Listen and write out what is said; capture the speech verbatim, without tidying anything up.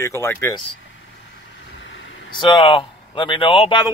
Vehicle like this. So let me know. Oh, by the